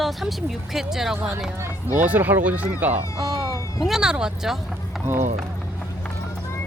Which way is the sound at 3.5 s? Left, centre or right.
Left.